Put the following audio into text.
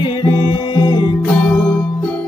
Diriku.